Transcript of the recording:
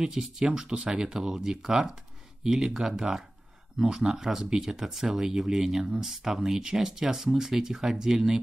Тем, что советовал Декарт или Годар. Нужно разбить это целое явление на составные части, осмыслить их отдельные.